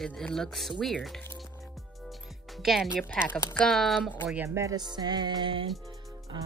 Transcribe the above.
It looks weird. Again, your pack of gum or your medicine.